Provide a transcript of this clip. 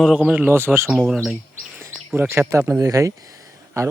রকমের লস হওয়ার সম্ভাবনা নেই। পুরো ক্ষেতটা আপনাদের দেখাই। আর।